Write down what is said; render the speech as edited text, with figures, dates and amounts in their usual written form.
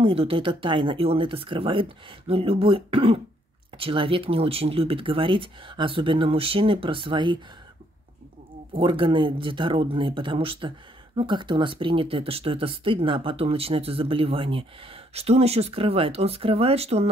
Идут, это тайна, и он это скрывает. Но любой человек не очень любит говорить, особенно мужчины, про свои органы детородные, потому что, ну, как-то у нас принято это, что это стыдно, а потом начинаются заболевания. Что он еще скрывает? Он скрывает, что он